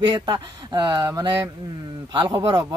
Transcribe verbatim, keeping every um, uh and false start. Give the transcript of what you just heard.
এটা মানে ভাল খবৰ হ'ব।